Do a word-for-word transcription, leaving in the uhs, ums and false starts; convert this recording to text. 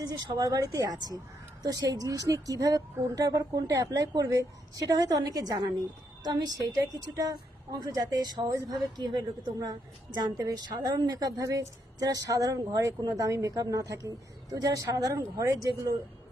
যে সবার বাড়িতেই আছে, তো সেই জিনিস নিয়ে কীভাবে কোনটার পর কোনটা অ্যাপ্লাই করবে সেটা হয়তো অনেকে জানা নেই। তো আমি সেইটা কিছুটা অংশ যাতে সহজভাবে কীভাবে লোকে তোমরা জানতে পারে, সাধারণ মেকআপভাবে যারা সাধারণ ঘরে কোনো দামি মেকআপ না থাকে, তো যারা সাধারণ ঘরে যেগুলো।